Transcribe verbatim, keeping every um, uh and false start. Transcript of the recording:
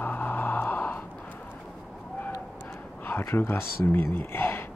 春霞に。